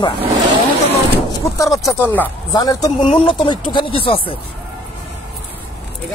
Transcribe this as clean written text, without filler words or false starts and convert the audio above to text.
কুত্তার বাচ্চা তোর না, জানের তো ন্যূনতম একটুখানি কিছু আছে।